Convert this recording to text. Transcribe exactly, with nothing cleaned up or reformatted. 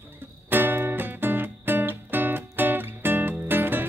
(no speech)